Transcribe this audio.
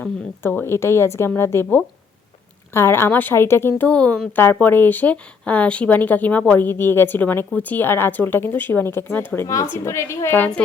তো এটাই আজকে আমরা দেব। আর আমার শাড়িটা কিন্তু তারপরে এসে শিবানী কাকিমা পরিয়ে দিয়ে গেছিলো, মানে কুচি আর আঁচলটা কিন্তু শিবানী কাকিমা ধরে দিয়েছিল, কারণ।